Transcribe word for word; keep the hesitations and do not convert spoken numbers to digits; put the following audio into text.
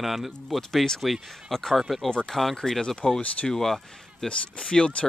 On what's basically a carpet over concrete as opposed to uh, this field turf.